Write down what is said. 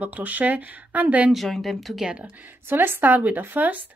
Crochet and then join them together. So let's start with the first.